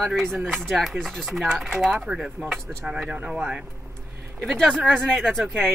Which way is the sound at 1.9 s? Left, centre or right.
Centre.